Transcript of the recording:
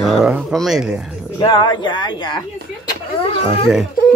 Nueva familia. Ya. Ok.